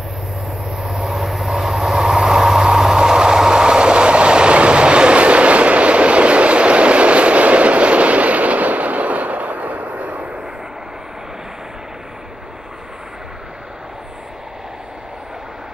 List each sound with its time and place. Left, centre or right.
0.7 s train: centre; by 10.3 s right